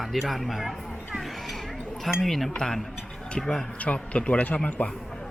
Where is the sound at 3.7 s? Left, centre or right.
Left.